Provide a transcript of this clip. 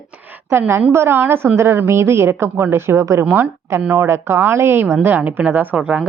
தன் நண்பரான சுந்தரர் மீது இரக்கம் கொண்ட சிவபெருமான் தன்னோட காளையை வந்து அனுப்பினதா சொல்கிறாங்க.